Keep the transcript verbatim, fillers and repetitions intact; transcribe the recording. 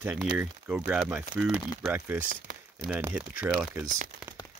Tent here, go grab my food, eat breakfast, and then hit the trail, 'cause